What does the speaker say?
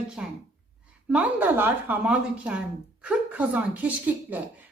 İken, mandalar hamal iken, 40 kazan keşkekle.